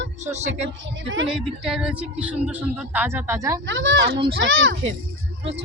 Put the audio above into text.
সর্ষে ক্ষেত। দেখুন এই দিকটায় রয়েছে কি সুন্দর সুন্দর তাজা তাজা পালং শাকের ক্ষেত। প্রচুর।